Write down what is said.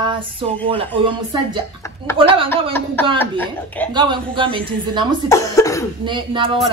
Asobola oyo omusajja olaba nga bwenkugambye nti nze namusitula n'abawala.